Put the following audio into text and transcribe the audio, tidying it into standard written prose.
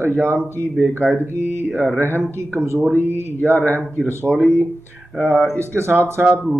अयाम की बेकायदगी, रहम की कमज़ोरी या रहम की रसौली, इसके साथ साथ।